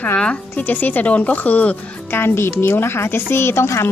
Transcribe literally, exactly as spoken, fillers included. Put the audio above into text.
คะที่เจสซี่จะโดนก็คือการดีดนิ้วนะคะ เจสซี่ต้องทำ